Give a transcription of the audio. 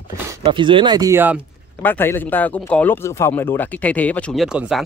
Và phía dưới này thì các bác thấy là chúng ta cũng có lốp dự phòng này, đồ đạc kích thay thế và chủ nhân còn dán.